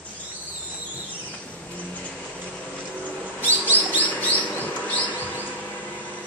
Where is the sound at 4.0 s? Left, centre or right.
Left.